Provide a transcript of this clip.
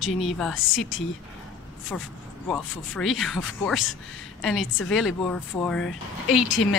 Geneva city for free, of course, and it's available for 80 minutes.